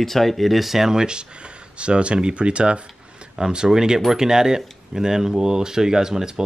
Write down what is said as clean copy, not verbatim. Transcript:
Tight. It is sandwiched, so it's going to be pretty tough. So we're going to get working at it, and then we'll show you guys when it's pulled.